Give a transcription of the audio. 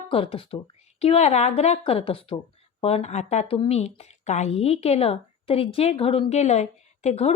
करत असतो किंवा रागराग करत असतो. पण आता तुम्ही काहीही केलं तरी जे घडून गेलंय ते घडून.